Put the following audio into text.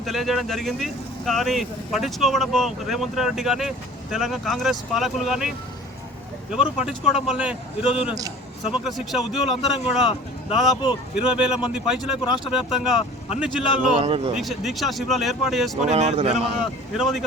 తెలియజేయడం జరిగింది. కానీ పట్టించుకోవడం రేవంత్ రెడ్డి కానీ, తెలంగాణ కాంగ్రెస్ పాలకులు కానీ ఎవరు పట్టించుకోవడం వల్లే ఈరోజు సమగ్ర శిక్ష ఉద్యోగులు అందరం కూడా దాదాపు 20,000 మంది పైచిలకు రాష్ట్ర వ్యాప్తంగా అన్ని జిల్లాల్లో దీక్షా శిబిరాలు ఏర్పాటు చేసుకొని నిరవధిక.